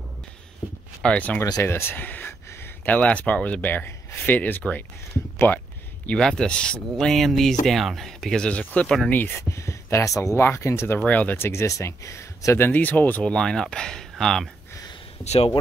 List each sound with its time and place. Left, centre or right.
1.1 s speech: left
1.6 s speech: left
5.5 s speech: left
6.1 s speech: centre
8.8 s speech: centre
9.1 s speech: left
9.4 s speech: left
10.6 s speech: left
11.1 s speech: left
11.3 s speech: left
12.5 s speech: left
13.2 s speech: centre